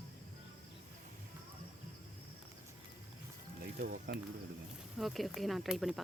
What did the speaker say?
லைட்டாக உக்காந்து கூட எடுங்க. ஓகே ஓகே, நான் ட்ரை பண்ணி பார்க்குறேன்.